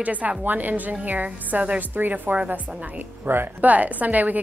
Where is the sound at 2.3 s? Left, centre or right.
Right.